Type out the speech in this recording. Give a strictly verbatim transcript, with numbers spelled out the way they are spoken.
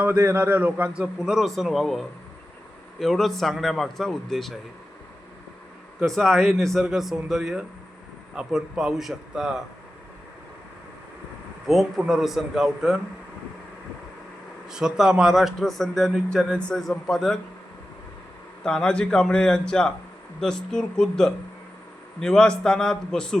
मध्ये येणाऱ्या लोकांचं पुनर्वसन व्हावं एवढंच सांगण्यामागचा उद्देश आहे. कसं आहे निसर्ग सौंदर्य आपण पाहू शकता. भोम पुनर्वसन गावठण. स्वतः महाराष्ट्र संध्या न्यूज चॅनेलचे संपादक तानाजी कांबळे यांच्या दस्तूर खुद्द निवासस्थानात बसून.